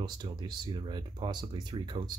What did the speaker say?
still see the red, possibly three coats.